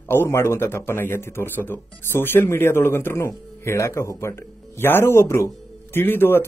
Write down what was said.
ಅವ್ರು ಮಾಡುವಂತ ತಪ್ಪನ್ನ ಎತ್ತಿ ತೋರಿಸೋದು. ಸೋಷಿಯಲ್ ಮೀಡಿಯಾದೊಳಗಂತ್ರೂ ಹೇಳಾಕ ಹೋಗ್ಬಾರ್ದು. ಯಾರೋ ಒಬ್ರು ತಿಳಿದೋ ಅಥವಾ